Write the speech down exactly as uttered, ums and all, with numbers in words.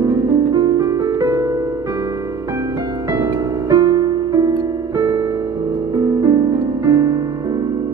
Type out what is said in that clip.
(no speech)